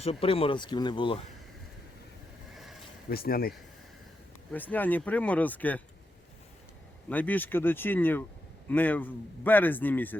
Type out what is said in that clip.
Щоб приморозків не було. Весняних. Весняні приморозки найбільш шкодочинні не в березні місяці.